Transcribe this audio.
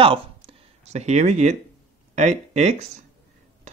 So here we get 8x.